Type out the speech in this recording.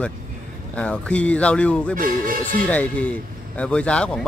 Khi giao lưu cái bệ si này thì với giá khoảng.